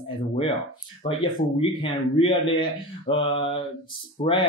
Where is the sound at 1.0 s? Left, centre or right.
Centre.